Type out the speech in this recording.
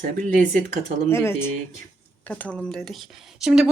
Bir lezzet katalım dedik. Katalım dedik. Şimdi.